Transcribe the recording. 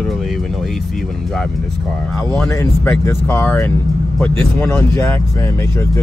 Literally with no AC when I'm driving this car. I want to inspect this car and put this one on jacks and make sure it's good.